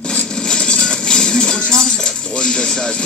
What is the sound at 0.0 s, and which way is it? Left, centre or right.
Music, centre.